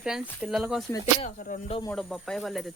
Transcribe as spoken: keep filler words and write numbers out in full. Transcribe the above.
Friends, పిల్లల కోసం అయితే ఒక రెండో మూడో బొప్పాయి పళ్ళు అయితే.